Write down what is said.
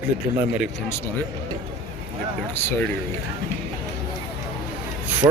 ఇట్లున్నాయి మరి ఫ్రెండ్స్. మరి ఇది బ్యాక్ సైడ్.